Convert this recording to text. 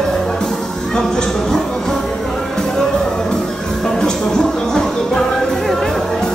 I'm just a hooker, hooker, burning love. I'm just a hooker, hooker, burning love.